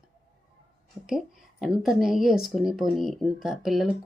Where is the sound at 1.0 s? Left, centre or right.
Centre.